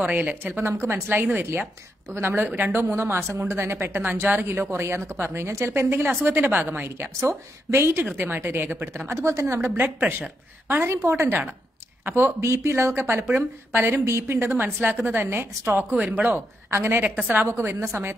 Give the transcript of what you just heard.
കുറയല് ചിലപ്പോൾ നമുക്ക് മനസ്സിലായി എന്ന് വരില്ല. നമ്മൾ 2-3 മാസം കൊണ്ട് തന്നെ പെട്ടെന്ന് 5-6 കിലോ കുറയാന്നൊക്കെ പറഞ്ഞു കഴിഞ്ഞാൽ ചിലപ്പോൾ എന്തെങ്കിലും അസുഖത്തിന്റെ ഭാഗമായിരിക്കാം. സോ വെയിറ്റ് കൃത്യമായിട്ട് രേഖപ്പെടുത്തണം. അതുപോലെ തന്നെ നമ്മുടെ ബ്ലഡ് പ്രഷർ വളരെ ഇമ്പോർട്ടന്റ് ആണ്. അപ്പോൾ BP ഉള്ളതൊക്കെ പലപ്പോഴും പലരും BP ഉണ്ടെന്ന് മനസ്സിലാക്കുന്നത് തന്നെ സ്ട്രോക്ക് വരുമ്പോഴോ അങ്ങനെ രക്തസ്രാവമൊക്കെ വരുന്ന സമയത്ത്.